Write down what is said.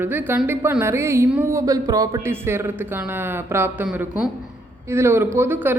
கண்டிப்பாக நிறைய immovable properties சேர்றதுக்கான பிராப்தம் இருக்கும். இதில் ஒரு பொது.